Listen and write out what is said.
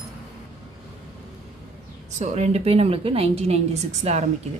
So ரெண்டு பேரும் நம்மளுக்கு 1996இல் ஆரம்பிக்குது.